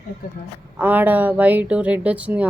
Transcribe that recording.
ఆడ white red వచ్చింది.